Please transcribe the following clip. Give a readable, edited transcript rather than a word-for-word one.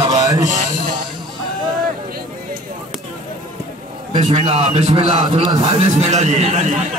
شاباش۔ بسم اللہ، بسم اللہ، عبداللہ صاحب، بسم اللہ جی۔